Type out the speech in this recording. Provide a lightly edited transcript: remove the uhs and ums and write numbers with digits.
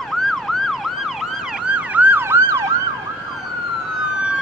(no speech)